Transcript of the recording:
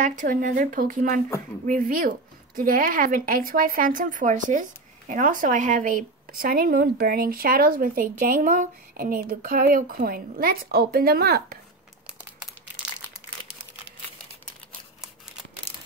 Back to another Pokemon review. Today I have an XY Phantom Forces, and also I have a Sun and Moon Burning Shadows with a Jangmo and a Lucario coin. Let's open them up.